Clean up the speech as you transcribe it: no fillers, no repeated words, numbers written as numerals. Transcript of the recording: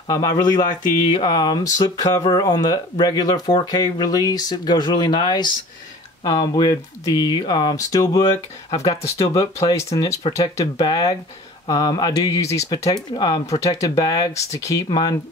I really like the slip cover on the regular 4K release. It goes really nice with the steelbook. I've got the steelbook placed in its protective bag. I do use these protective bags to keep mine.